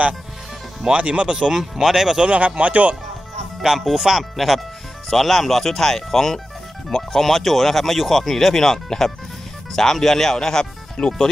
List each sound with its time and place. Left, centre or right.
0.9 s speech: right
1.3 s speech: centre
2.2 s speech: right
3.6 s speech: centre